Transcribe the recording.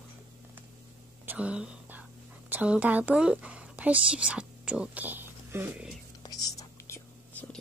정답은 84쪽에. 84쪽.